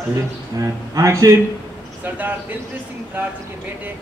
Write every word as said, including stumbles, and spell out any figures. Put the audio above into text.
Ready and action. Sardar Dilpreet Singh Brar ji के बेटे।